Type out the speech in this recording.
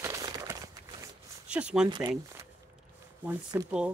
It's just one thing. One simple